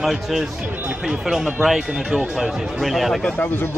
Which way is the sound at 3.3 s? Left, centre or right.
Left.